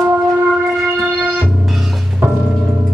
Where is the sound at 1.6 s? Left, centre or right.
Centre.